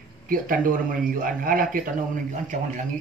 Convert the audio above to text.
Tiok tando nan manunjuakan, alah tiok tando manunjuakan cawan di langik.